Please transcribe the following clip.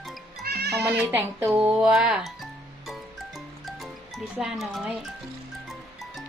ทองมณีแต่งตัว ลิซ่าน้อย